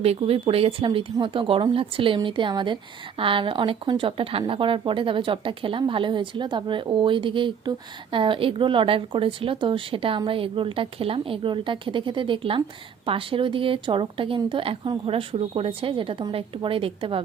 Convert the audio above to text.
বেকুবেই পড়ে গেছিলাম রীতিমতো, গরম লাগছিলো এমনিতে আমাদের। আর অনেকক্ষণ চপটা ঠান্ডা করার পরে তবে চপটা খেলাম, ভালো হয়েছিল। তারপরে ও ওইদিকে একটু egg roll order করেছিল, তো সেটা আমরা এগরোলটা খেলাম। এগরোলটা খেতে খেতে দেখলাম পাশের ওইদিকে চড়কটা কিন্তু এখন ঘোরা শুরু করেছে, যেটা তোমরা একটু পরেই দেখতে পাবে।